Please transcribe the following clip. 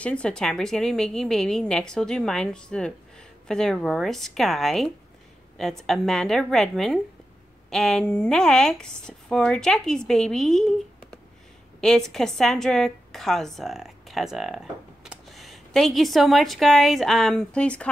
So Tambry's going to be making baby. Next, we'll do mine for the Aurora Sky. That's Amanda Redman. And next, for Jackie's baby, is Cassandra Kaza. Thank you so much, guys. Please